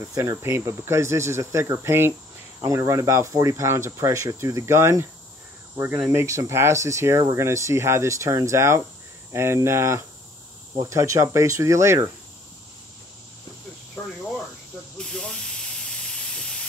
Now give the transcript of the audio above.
Thinner paint, but because this is a thicker paint, I'm going to run about 40 pounds of pressure through the gun. We're going to make some passes here. We're going to see how this turns out, and we'll touch up base with you later. It's turning orange. Is that the orange?